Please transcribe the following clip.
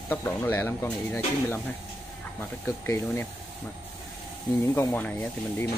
Tốc độ nó lẹ lắm, con này ra 95 ha. Mặt nó cực kỳ luôn anh em. Mặt như những con bò này thì mình đi mình.